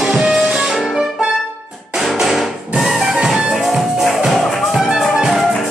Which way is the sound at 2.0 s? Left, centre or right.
Centre.